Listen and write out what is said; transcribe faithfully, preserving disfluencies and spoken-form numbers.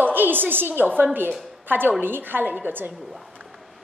有意识心有分别，他就离开了一个真如啊。